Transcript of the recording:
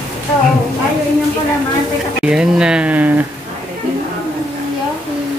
Ayaw niyan pala, Yan na.